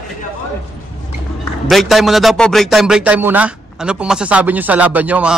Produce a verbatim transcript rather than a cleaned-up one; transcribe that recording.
Break time muna daw po, break time, break time muna. Ano pong masasabi niyo sa laban niyo, mga